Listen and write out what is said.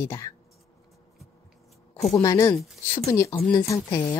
고구마는 수분이 없는 상태예요.